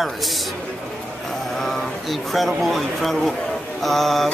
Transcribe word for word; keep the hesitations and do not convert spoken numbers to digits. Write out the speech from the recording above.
Paris. Uh, incredible, incredible. Uh,